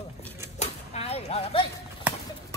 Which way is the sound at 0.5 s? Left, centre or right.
Left.